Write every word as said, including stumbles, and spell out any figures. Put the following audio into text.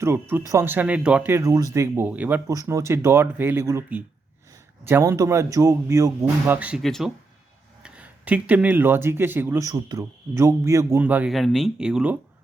Truth ফাংশানের ডটের rules দেখব। এবার প্রশ্ন হচ্ছে, ডট, ভেল এগুলো কি? যেমন তোমরা যোগ, বিয়োগ, গুণ, ভাগ শিখেছো, ঠিক তেমনি লজিকে সেগুলো সূত্র। যোগ, বিয়োগ, গুণ, ভাগ এখানে নেই, এগুলো।